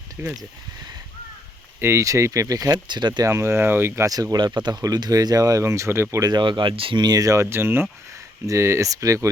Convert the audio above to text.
ঠিক আছে? এই সেই পেঁপে ক্ষেত, সেটাতে আমরা ওই গাছের গোড়ার পাতা হলুদ হয়ে যাওয়া এবং ঝরে পড়ে যাওয়া, গাছ ঝিমিয়ে যাওয়ার জন্য যে স্প্রে করি।